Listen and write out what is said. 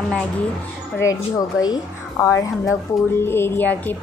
Maggi ready हो गई और हम लोग पूल एरिया के।